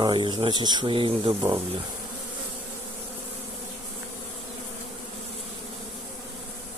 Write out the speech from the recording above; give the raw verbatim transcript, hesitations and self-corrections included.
Значить, що я їм добавлю?